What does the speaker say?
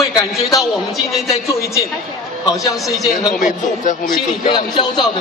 会感觉到我们今天在做一件好像是一件很恐怖、心里非常焦躁的。